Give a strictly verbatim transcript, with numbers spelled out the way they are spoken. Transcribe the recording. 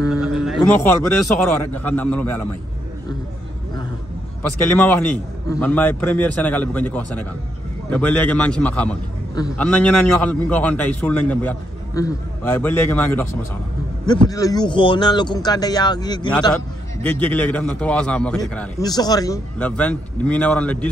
Ku ma xool ba dee soxoroo rek nga xam ne am na lu ma Yàlla may. Parce que li ma wax nii, man maay premier Sénégal bu ko njëkk wax Sénégal. Te ba léegi maa ngi si maqaama bi. Am na ñeneen ñoo xam ne bu ñu ko waxoon tey suul nañ leen bu yàgg. Waaye ba léegi maa ngi dox sama soxla. Ñëpp di la yuuxoo naan la Kounkandé yaa. Ñaata géej géej léegi def na trois ans moo ko déclaré. Ñu soxor ñi. Le vingt mi ngi ne waroon le.